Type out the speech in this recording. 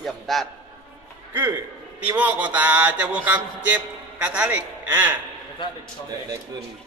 ยำตัด คือตีหม้อก็ตาจะบวกกับเจ็บกระทะเหล็ก กระทะเหล็กทองแดง ได้ขึ้น